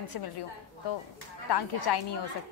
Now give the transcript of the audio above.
से मिल रही हूँ, तो टांग खिंचाई नहीं हो सकती।